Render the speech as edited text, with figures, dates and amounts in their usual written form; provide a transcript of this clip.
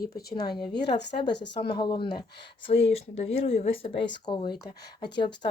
Починання. Віра в себе – це саме головне. Своєю ж недовірою ви себе і сковуєте, а ті обставини,